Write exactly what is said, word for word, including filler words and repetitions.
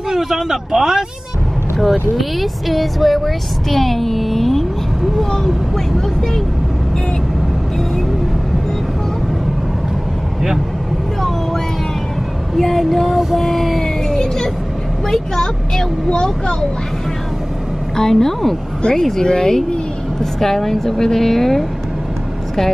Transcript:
Was on the bus? So this is where we're staying. Whoa, wait, we're staying in, in the car? Yeah. No way. Yeah, no way. We can just wake up and walk around. I know, crazy, right? The skyline's over there. Sky.